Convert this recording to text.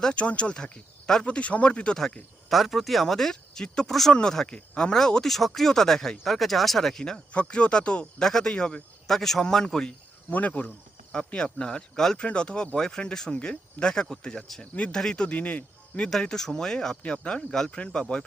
চঞ্চল থাকে, তার প্রতি সমর্পিত থাকে, তার প্রতি আমাদের চিত্ত প্রসন্ন থাকে, আমরা অতি সক্রিয়তা দেখাই, তার কাছে আশা রাখি না, সক্রিয়তা তো দেখাতেই হবে, তাকে সম্মান করি। মনে করুন আপনি আপনার গার্লফ্রেন্ড অথবা বয়ফ্রেন্ডের সঙ্গে দেখা করতে যাচ্ছেন, নির্ধারিত দিনে নির্ধারিত সময়ে আপনি আপনার গার্লফ্রেন্ড বা বয়ফ্রেন্ড।